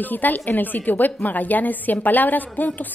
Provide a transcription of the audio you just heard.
Digital en el sitio web magallanes100palabras.cl.